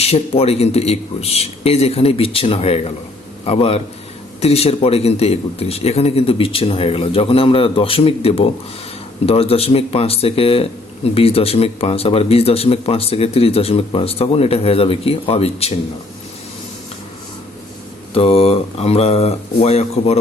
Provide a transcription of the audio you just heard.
20-এর পরে কিন্তু 21, এই যেখানে বিচ্ছিন্ন হয়ে গেল। আবার 30-এর পরে কিন্তু 31, এখানে কিন্তু বিচ্ছিন্ন হয়ে গেল। যখন আমরা দশমিক দেব, 10.5 থেকে 20.5, আবার 20.5 থেকে 30.5, তখন এটা হয়ে যাবে কি অবিচ্ছিন্ন। তো আমরা ওয়াই অক্ষ বরাবর।